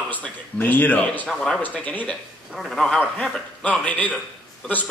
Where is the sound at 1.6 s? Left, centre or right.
Centre.